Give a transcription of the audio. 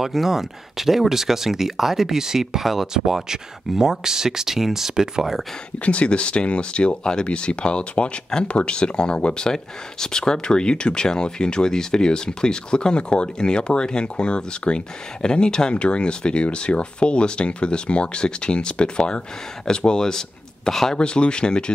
Logging on. Today we're discussing the IWC Pilot's Watch Mark 16 Spitfire. You can see this stainless steel IWC Pilot's Watch and purchase it on our website. Subscribe to our YouTube channel if you enjoy these videos, and please click on the card in the upper right hand corner of the screen at any time during this video to see our full listing for this Mark 16 Spitfire, as well as the high resolution images.